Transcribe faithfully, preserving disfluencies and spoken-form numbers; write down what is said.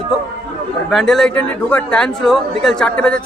তো ব্যান্ডেল এই ট্রেনটি ঢোকার টাইম ছিল বিকেল চারটে বেজে।